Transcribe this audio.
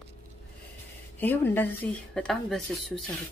ይኸው እንደዚህ በጣም በስሱ።